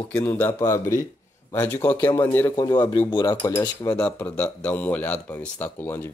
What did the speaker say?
Porque não dá pra abrir. Mas de qualquer maneira, quando eu abrir o buraco ali, acho que vai dar pra dar uma olhada pra ver se tá com lona de